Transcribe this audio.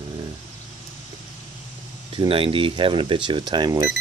290, having a bitch of a time with